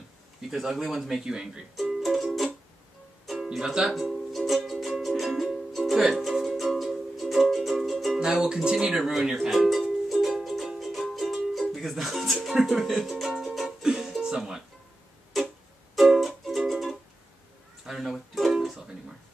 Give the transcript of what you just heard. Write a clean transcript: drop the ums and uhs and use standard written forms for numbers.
Because ugly ones make you angry. You got that? Mm-hmm. Good. Now I will continue to ruin your pen. Because now it's ruined. Somewhat. I don't know what to do with myself anymore.